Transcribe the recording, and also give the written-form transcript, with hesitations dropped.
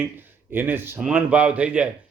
એને સમાન ભાવ થઈ જાય.